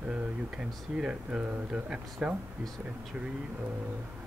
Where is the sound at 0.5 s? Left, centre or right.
Centre.